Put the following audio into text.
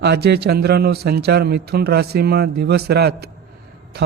આજે ચંદ્રનો સંચાર મિથુન રાશિમાં દિવસ રાત.